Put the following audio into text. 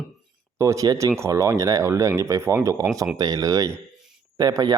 โตเฉียจึงขอร้องอย่าได้เอาเรื่องนี้ไปฟ้องหยกอ๋องสองเตเลย แต่พญา